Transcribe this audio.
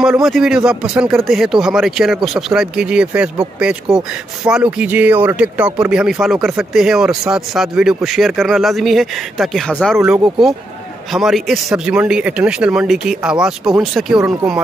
मालूमाती videos आप पसंद करते हैं तो हमारे चैनल को सब्सक्राइब कीजिए, फेसबुक पेज को फॉलो कीजिए और टिकटॉक पर भी हमें फॉलो कर सकते हैं। और साथ साथ वीडियो को शेयर करना लाजमी है ताकि हज़ारों लोगों को हमारी इस सब्ज़ी मंडी इंटरनेशनल मंडी की आवाज़ पहुंच सके और उनको।